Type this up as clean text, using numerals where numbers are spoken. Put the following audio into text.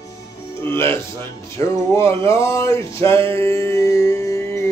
Listen to what I say.